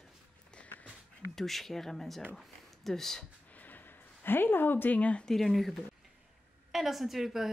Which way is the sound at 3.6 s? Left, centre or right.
Left.